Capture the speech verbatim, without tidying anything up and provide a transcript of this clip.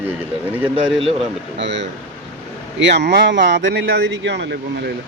ചോദിക്കില്ല. എനിക്ക് എന്റെ കാര്യമല്ലേ പറയാൻ പറ്റുള്ളൂ. അതെ അതെ. ഈ അമ്മ നാഥനില്ലാതിരിക്കുകയാണല്ലോ ഇപ്പൊ നിലവിൽ.